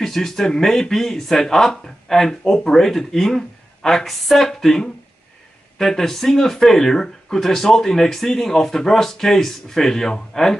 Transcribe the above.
System may be set up and operated in accepting that a single failure could result in exceeding of the worst case failure and